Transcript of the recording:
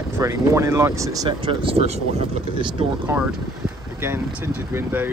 For any warning lights, etc. Let's first of all have a look at this door card. Again, tinted window.